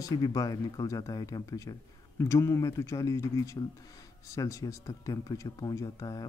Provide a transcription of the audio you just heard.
से भी बाहर निकल जाता है टेम्परेचर। जम्मू में तो 40 डिग्री सेल्सियस तक टेम्परेचर पहुंच जाता है।